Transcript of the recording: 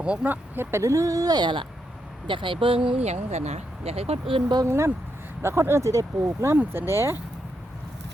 หกเนาะเฮ็ดไปเรื่อยๆอะล่ะ อยากให้เบิ่งอิหยังซั่นนะอยากให้คนอื่นเบิ่งนำแล้วคนอื่นสิได้ปลูกนำซั่นเด้